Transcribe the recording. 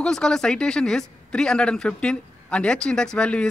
Google Scholar citation is 315 and H index value is